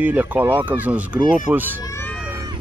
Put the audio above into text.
Coloca nos grupos.